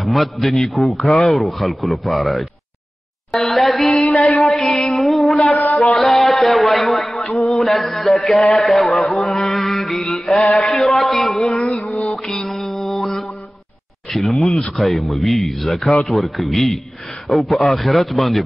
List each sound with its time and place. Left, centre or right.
0.0 s a man's voice: centre
3.3 s a sound: centre
4.4 s music: centre
5.8 s a sound: centre
8.2 s a man's voice: centre
9.5 s mantra: centre
9.9 s mantra: centre
10.6 s a sound: centre
11.7 s mantra: left
12.4 s mantra: centre
14.1 s a sound: centre
14.8 s a man's voice: centre